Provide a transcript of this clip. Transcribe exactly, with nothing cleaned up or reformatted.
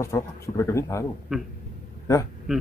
Horta waxaan kusoo gabagabayn lahaa anigu. Mm. Ya. Mm.